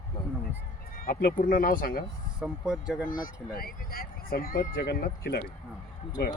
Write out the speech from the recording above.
नमस्कार. आपलं पूर्ण नाव सांगा. संपत जगन्नाथ खिलारे. संपत जगन्नाथ खिलारे. हां. बरं.